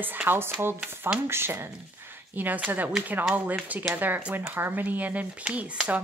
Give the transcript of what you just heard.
Household function, you know, so that we can all live together in harmony and in peace. So.